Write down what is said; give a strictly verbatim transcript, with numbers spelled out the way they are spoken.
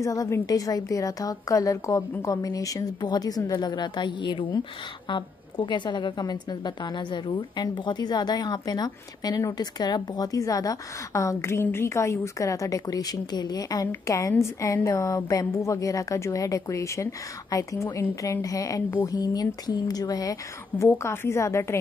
ज़्यादा vintage vibe दे रहा था, कलर कॉम्बिनेशन बहुत ही सुंदर लग रहा था ये रूम। आपको कैसा लगा कमेंट्स में बताना ज़रूर। एंड बहुत ही ज़्यादा यहाँ पे ना मैंने नोटिस करा बहुत ही ज़्यादा ग्रीनरी का यूज़ करा था डेकोरेशन के लिए। And cans and bamboo वगैरह का जो है decoration I think वो इन ट्रेंड है। And Bohemian theme जो है वो काफ़ी ज़्यादा ट्रेंड।